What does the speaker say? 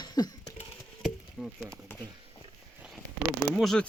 Отак от, да. Пробуємо. Може.